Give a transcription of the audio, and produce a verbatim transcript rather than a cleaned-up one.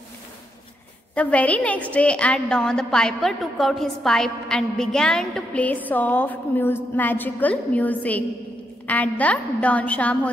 The very next day at dawn, the piper took out his pipe and began to play soft mus- magical music. At the dawn, शाम.